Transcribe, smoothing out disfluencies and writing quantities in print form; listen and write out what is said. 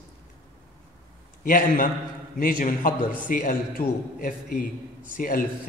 يا اما بنيجي بنحضر Cl2 FeCl3.